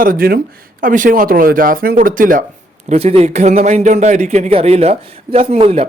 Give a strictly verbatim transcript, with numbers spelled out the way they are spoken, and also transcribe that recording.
അർജുനും അഭിഷേക് മാത്രമുള്ളത്. ജാസ്മിൻ കൊടുത്തില്ല. ഋഷി ജയിക്കുന്ന മൈൻഡ് ഉണ്ടായിരിക്കും, എനിക്കറിയില്ല. ജാസ്മിൻ കൊടുത്തില്ല.